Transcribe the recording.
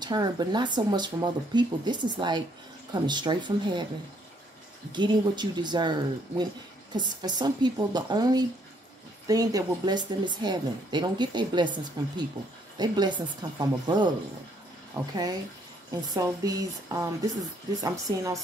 Turn, but not so much from other people. This is like coming straight from heaven, getting what you deserve. Because for some people, the only thing that will bless them is heaven. They don't get their blessings from people. Their blessings come from above. Okay? And so these, this I'm seeing also.